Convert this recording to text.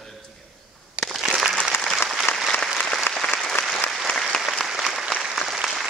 Together.